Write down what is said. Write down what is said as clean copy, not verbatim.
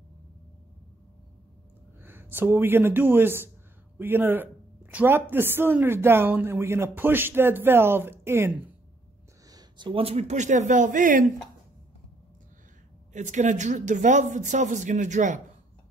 So what we're gonna do is we're gonna drop the cylinder down and we're gonna push that valve in. So once we push that valve in, the valve itself is gonna drop.